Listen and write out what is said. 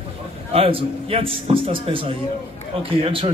Also, jetzt ist das besser hier. Okay, Entschuldigung.